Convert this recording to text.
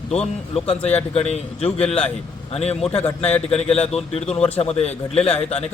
दोन लोकांचा या ठिकाणी जीव गेलेला आहे आणि मोठ्या घटना या ठिकाणी गेल्या 1.5-2 वर्षामध्ये घडलेल्या आहेत. अनेक.